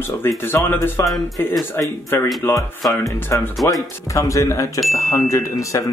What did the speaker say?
Of the design of this phone, it is a very light phone in terms of the weight. It comes in at just 117